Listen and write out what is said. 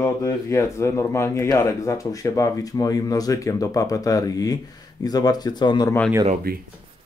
Wiedzy. Normalnie Jarek zaczął się bawić moim nożykiem do papeterii i zobaczcie, co on normalnie robi.